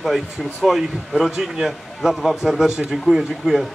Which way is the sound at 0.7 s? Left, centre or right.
Centre.